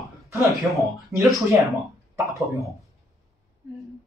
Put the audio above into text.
它很平衡。你的出现什么？打破平衡。